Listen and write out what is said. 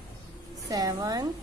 7.